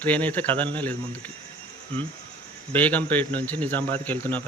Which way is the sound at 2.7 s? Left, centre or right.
Centre.